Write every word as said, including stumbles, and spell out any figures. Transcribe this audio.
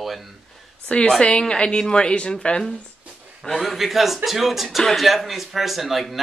And So you're saying I need more Asian friends? Well, because to, to, to a Japanese person, like.